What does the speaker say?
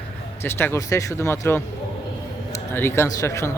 চেষ্টা করছে, শুধুমাত্র রিকনস্ট্রাকশন।